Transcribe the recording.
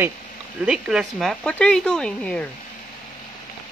Wait, Lickless Mac, what are you doing here?